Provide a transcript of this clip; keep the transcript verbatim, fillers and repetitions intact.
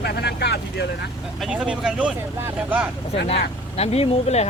ไปพระนั่งเกล้าทีเดียวเลยนะ อันนี้เขามีประกันนู่นเกษมราช เสร็จนะนั้นพี่มูฟไปเลย